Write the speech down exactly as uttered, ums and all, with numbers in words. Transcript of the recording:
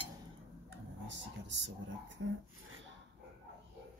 Vamos ver si queda sobre acá.